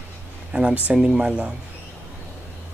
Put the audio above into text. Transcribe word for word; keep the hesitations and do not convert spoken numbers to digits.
And I'm sending my love.